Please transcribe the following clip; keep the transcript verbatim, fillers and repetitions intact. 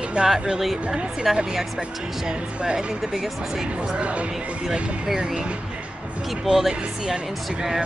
Not really, I don't say not having expectations, but I think the biggest mistake most people make will be like comparing people that you see on Instagram.